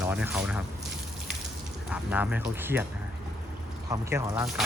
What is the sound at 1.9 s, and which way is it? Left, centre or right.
Speech, centre.